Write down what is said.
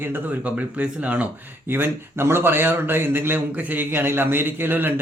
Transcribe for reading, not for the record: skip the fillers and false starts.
ഒരു public പ്ലേസിലാണോ? Even നമ്മൾ പറയാറുണ്ട്, എന്തെങ്കിലും നമുക്ക് ചെയ്യുകയാണെങ്കിൽ അമേരിക്കയിലോ.